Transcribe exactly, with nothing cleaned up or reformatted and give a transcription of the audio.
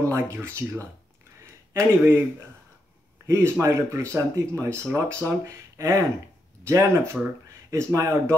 Like your silat. Anyway, he is my representative, my Saraksan, and Jennifer is my.